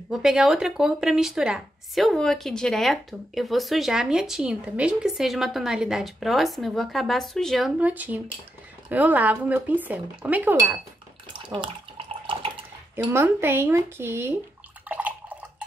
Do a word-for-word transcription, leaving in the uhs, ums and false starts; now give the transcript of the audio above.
Vou pegar outra cor pra misturar. Se eu vou aqui direto, eu vou sujar a minha tinta. Mesmo que seja uma tonalidade próxima, eu vou acabar sujando a tinta. Então, eu lavo o meu pincel. Como é que eu lavo? Ó, eu mantenho aqui.